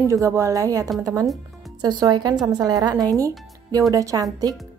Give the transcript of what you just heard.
Juga boleh ya teman-teman, sesuaikan sama selera. Nah, ini dia udah cantik.